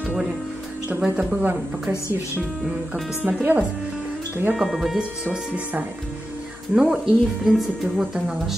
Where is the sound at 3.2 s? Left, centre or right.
Right.